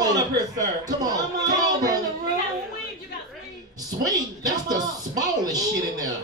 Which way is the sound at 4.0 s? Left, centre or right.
Centre.